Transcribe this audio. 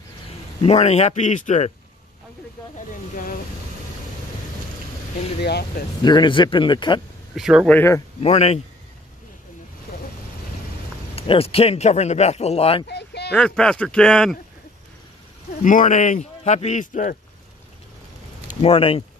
Morning, happy Easter. I'm going to go ahead and go into the office. You're going to zip in the cut short way here? Morning. There's Ken covering the back of the line. Hey, Ken. There's Pastor Ken. Morning. Happy Easter. Morning.